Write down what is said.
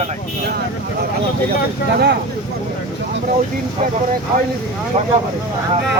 দাদা, আমরা ওই দিন করে খাওয়াই।